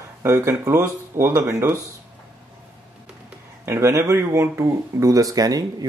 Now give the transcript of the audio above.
Now you can close all the windows, and whenever you want to do the scanning, you